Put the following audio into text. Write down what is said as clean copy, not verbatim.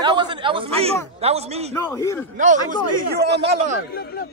That was me. That was me. No, him. No, it was me. You were on my line.